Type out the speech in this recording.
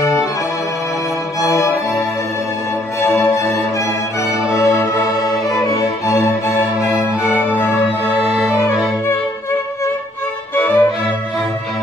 (no speech)